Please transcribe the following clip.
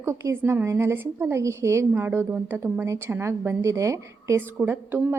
ಕುಕ್ಕೀಸ್ನ ಮನೆಯಲ್ಲೇ ಸಿಂಪಲಾಗಿ ಹೇಗೆ ಮಾಡೋದು ಅಂತ ತುಂಬಾ ಚೆನ್ನಾಗಿ ಬಂದಿದೆ. ಟೇಸ್ಟ್ ಕೂಡ ತುಂಬ.